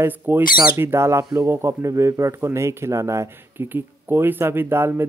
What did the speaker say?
कोई सा भी दाल आप लोगों को अपने बेबी पैरट को नहीं खिलाना है, क्योंकि कोई सा भी दाल में।